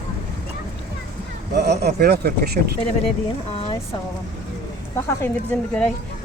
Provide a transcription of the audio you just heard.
Operator qəşəng tut. Belə-belə deyim. Ay, sağ olun. Baxaq indi bizim bir görək.